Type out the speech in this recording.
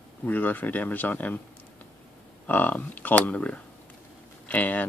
rear guard from your damage zone and call them the rear. And